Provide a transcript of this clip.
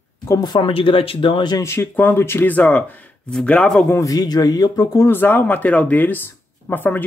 Como forma de gratidão, a gente, quando utiliza, grava algum vídeo aí, eu procuro usar o material deles, uma forma de